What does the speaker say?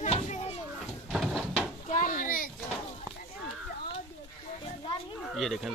ये देखें।